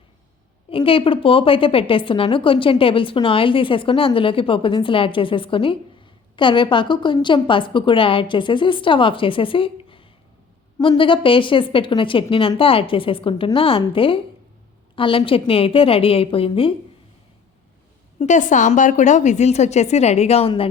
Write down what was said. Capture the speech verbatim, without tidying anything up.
ఇంకా ఇప్పుడు పోపు అయితే పెట్టేస్తున్నాను. కొంచెం table spoon oil తీసేసుకొని అందులోకి పప్పు దినుసులు యాడ్ చేసేసుకొని కరివేపాకు, కొంచెం పసుపు కూడా యాడ్ చేసేసి స్టవ్ ఆఫ్ చేసేసి ముందుగా పేస్ట్ చేసి పెట్టుకున్న చట్నీని అంతా యాడ్ చేసేసుకుంటున్నా. అంతే, అల్లం చట్నీ అయితే రెడీ అయిపోయింది. ఇంకా సాంబార్ కూడా విజిల్స్ వచ్చేసి రెడీగా ఉందండి.